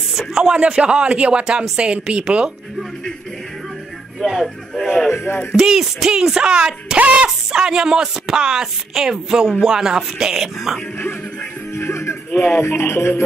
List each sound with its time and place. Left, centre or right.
0.1 s speech: centre
0.6 s speech: right
4.2 s speech: centre
5.1 s music: left
5.5 s speech: centre
7.0 s speech: right
7.2 s speech: centre
11.7 s music: left